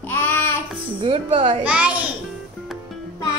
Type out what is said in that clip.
Yes. Good boy. Bye.